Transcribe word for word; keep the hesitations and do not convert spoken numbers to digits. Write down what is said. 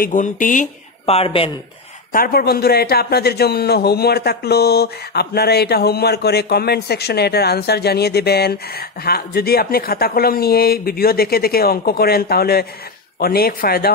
গুণটি পারবেন। তারপর বন্ধুরা, এটা আপনাদের জন্য হোমওয়ার্ক থাকলো। আপনারা এটা হোমওয়ার্ক করে কমেন্ট সেকশনে এটার আনসার জানিয়ে দেবেন। যদি আপনি খাতা কলম নিয়ে ভিডিও দেখে দেখে অঙ্ক করেন, তাহলে অনেক ফায়দা।